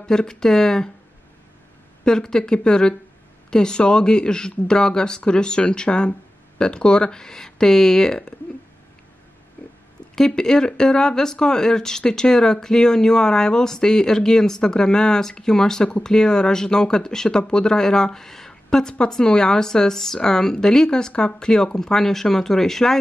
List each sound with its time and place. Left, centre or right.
0.0 s speech: centre
2.0 s speech: centre
10.1 s speech: centre